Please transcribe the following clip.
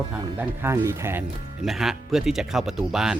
ทางด้านข้างนี้แทนเห็นไหมฮะเพื่อที่จะเข้าประตูบ้าน